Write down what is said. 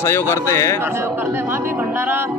सहयोग करते हैं। सहयोग करते हैं। वहाँ भी भंडारा।